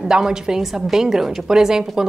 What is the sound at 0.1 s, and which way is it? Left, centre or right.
Speech, centre.